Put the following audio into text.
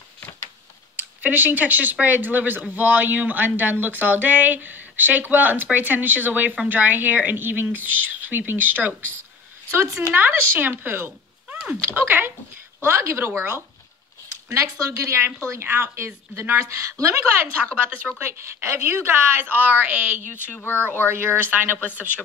Finishing texture spray delivers volume, undone looks all day. Shake well and spray 10 inches away from dry hair and even sweeping strokes. So it's not a shampoo. Okay. Well, I'll give it a whirl. Next little goodie I'm pulling out is the NARS. Let me go ahead and talk about this real quick. If you guys are a YouTuber or you're signed up with subscription